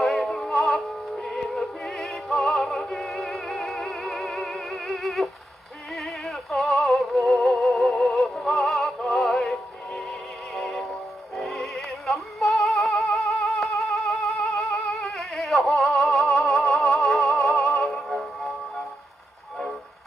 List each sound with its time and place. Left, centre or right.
0.0 s synthetic singing: centre
1.2 s music: centre